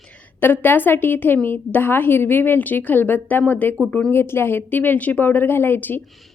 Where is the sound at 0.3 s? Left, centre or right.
Left.